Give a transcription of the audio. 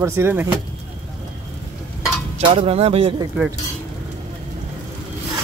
बर्सीले नहीं। चाट बनाना है भैया का एक प्लेट।